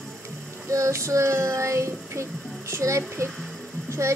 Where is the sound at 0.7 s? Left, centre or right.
Right.